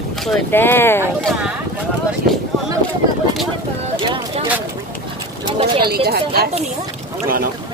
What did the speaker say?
Pwede. Ano?